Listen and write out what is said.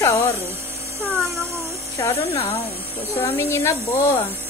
Choro. Choro. Choro não. Eu sou uma menina boa.